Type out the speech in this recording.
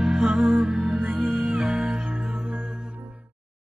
없네요.